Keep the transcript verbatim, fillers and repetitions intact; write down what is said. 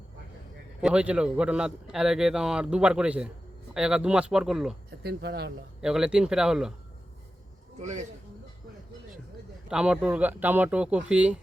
হয়েছিল ঘটনা এর আগে তোমার দুবার করেছে, এক দু মাস পর করলো। তিন ফাড়া হলো। এগুলো তিন ফেরা হলো। টমাটোর গা- টমেটো, কপি।